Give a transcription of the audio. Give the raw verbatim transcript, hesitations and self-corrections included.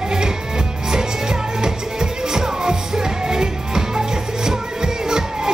Said you gotta get your things all straight. I guess it's sorry being late.